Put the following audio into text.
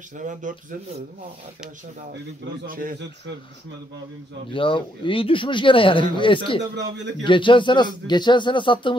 Lira, ben 450 lira dedim ama arkadaşlar daha Dedik biraz abi bize düşer, düşmedi abimiz abi. Ya iyi düşmüş gene yani. Eski. Sen de bir abilik Geçen sene sattığımız.